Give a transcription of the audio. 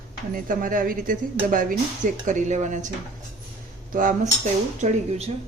અને તમારે આવી રીતેથી દબાવીને ચેક કરી લેવાના છે. તો આ મસ્ત એવું ચડી ગયું છે.